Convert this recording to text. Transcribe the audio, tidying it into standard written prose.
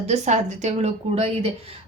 ಸಾಧ್ಯತೆಗಳು ಕೂಡ ಇದೆ.